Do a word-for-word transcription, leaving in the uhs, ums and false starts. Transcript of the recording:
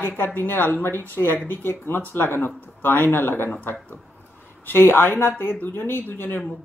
আগেকার দিনের আলমারির সেই একদিকে কাঁচ লাগানো থাকতো, আয়না লাগানো থাকতো, সেই আয়নাতে দুজনেই দুজনের মুখ।